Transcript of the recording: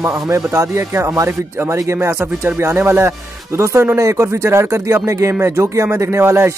हमें बता दिया कि हमारी गेम में ऐसा फीचर भी आने वाला है। तो दोस्तों इन्होंने एक और फीचर ऐड कर दिया अपने गेम में, जो कि हमें दिखने वाला है।